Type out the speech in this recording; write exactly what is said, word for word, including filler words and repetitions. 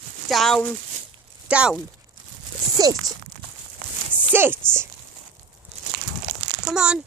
Down. Down. Sit. Sit. Come on.